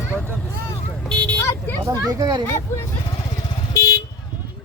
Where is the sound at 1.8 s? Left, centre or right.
Right.